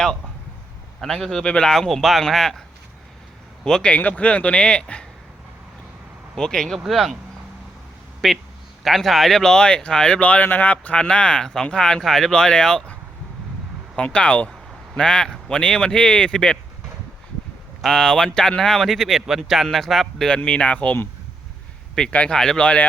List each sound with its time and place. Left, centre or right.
1.0 s a man's voice: centre
3.6 s speech: centre
6.3 s a man's voice: centre
8.2 s a man's voice: centre
17.8 s speech: centre; by 21.1 s left
22.1 s speech: centre